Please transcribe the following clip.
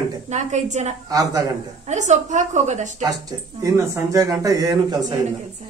4-5 ಜನ ಅರ್ಧ ಗಂಟೆ ಅಂದ್ರೆ ಸೊಪ್ಪು ಹಾಕಿ ಹೋಗೋದಷ್ಟೇ ಅಷ್ಟೇ. ಇನ್ನು ಸಂಜೆ ಗಂಟೆ ಏನು ಕೆಲಸ ಇಲ್ಲ.